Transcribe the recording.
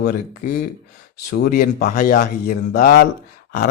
ஒருவருக்கு சூரியன் பகையாக இருந்தால்.